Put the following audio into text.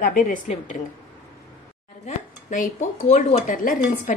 அப்படியே ரெஸ்ட்டில் விட்டுருங்க. பாருங்க, நான் இப்போது கோல்டு வாட்டரில் ரின்ஸ் பண்ணி.